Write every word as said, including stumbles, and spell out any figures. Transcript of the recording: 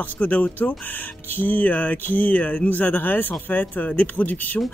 Skoda Auto qui, euh, qui nous adresse en fait des productions.